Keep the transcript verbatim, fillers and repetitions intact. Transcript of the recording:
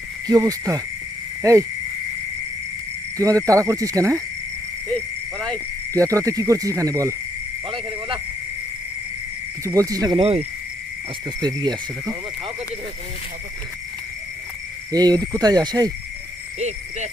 কি অবস্থা? এই, তুই আমাদের তাড়া করছিস কেন? হ্যাঁ, তুই এত রাতে কি করছিস এখানে বল? কিছু বলছিস না কেন? ওই আস্তে আস্তে এদিকে আসছে দেখো। এই ওদিক কোথায় যাস? এই।